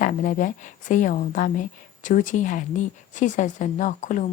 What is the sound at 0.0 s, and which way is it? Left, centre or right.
A woman's voice, left.